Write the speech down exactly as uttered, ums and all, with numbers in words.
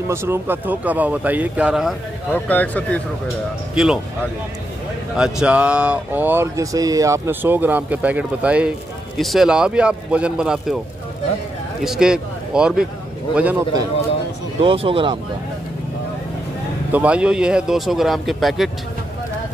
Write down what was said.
Mushroom का थोक का भाव बताइए क्या रहा? थोक का एक सौ तीस रुपये रहा किलो। हाँ जी। अच्छा, और जैसे ये आपने सौ ग्राम के पैकेट बताए, इससे अलावा भी आप वजन बनाते हो? इसके और भी वजन होते हैं? दो सौ ग्राम का। तो भाइयों ये है दो सौ ग्राम के पैकेट।